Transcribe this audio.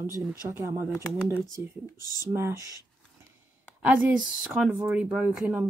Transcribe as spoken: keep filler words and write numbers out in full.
I'm just going to chuck it out my bedroom window to see if it will smash. As is kind of already broken, I'm